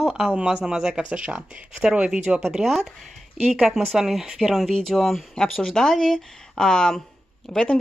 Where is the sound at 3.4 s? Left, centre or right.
Centre.